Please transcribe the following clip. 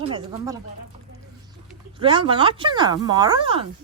Rüyan bana açını, maralan.